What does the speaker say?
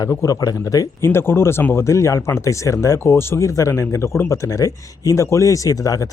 கூறப்படுகின்றது. இந்த கொடூர சம்பவத்தில் யாழ்ப்பாணத்தை சேர்ந்த கோ சுகீர்தரன் என்கின்ற குடும்பத்தினரே இந்த கொலையை செய்ததாக